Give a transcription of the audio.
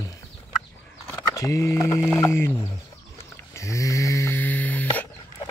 Jin.